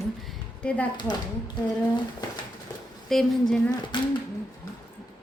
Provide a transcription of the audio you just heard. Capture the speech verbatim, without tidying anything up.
ते दाखवावं. तर ते म्हणजे ना.